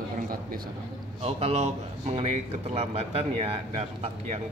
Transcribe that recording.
Berangkat besok. Oh, kalau mengenai keterlambatan ya dampak yang